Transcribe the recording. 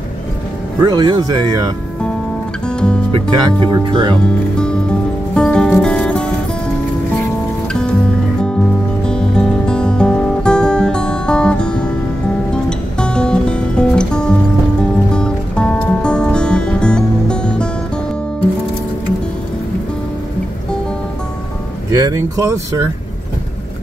Really is a spectacular trail. Getting closer.